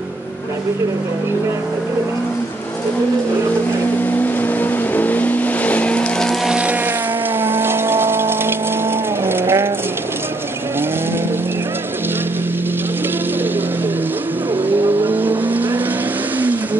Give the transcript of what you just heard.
和弘選手のお車。